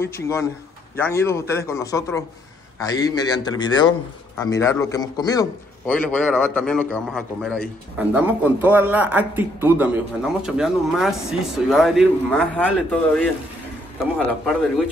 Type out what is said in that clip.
Muy chingones. Ya han ido ustedes con nosotros ahí mediante el video a mirar lo que hemos comido. Hoy les voy a grabar también lo que vamos a comer ahí. Andamos con toda la actitud, amigos. Andamos chambeando macizo y va a venir más jale todavía. Estamos a la par del Wicho.